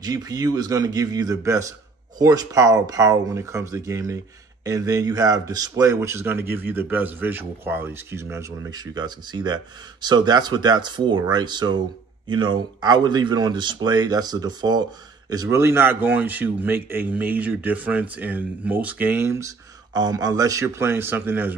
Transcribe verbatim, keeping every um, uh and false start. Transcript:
G P U is gonna give you the best horsepower power when it comes to gaming. And then you have display, which is gonna give you the best visual quality. Excuse me, I just wanna make sure you guys can see that. So that's what that's for, right? So, you know, I would leave it on display. That's the default. It's really not going to make a major difference in most games, um, unless you're playing something that's